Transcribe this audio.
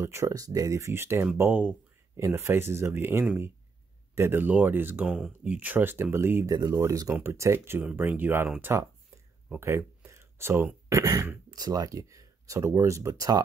Trust that if you stand bold in the faces of your enemy, that the Lord is going, you trust and believe that the Lord is going to protect you and bring you out on top. Okay. So, Salaki. So the words Batach.